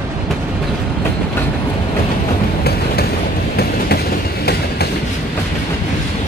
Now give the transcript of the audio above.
(no speech)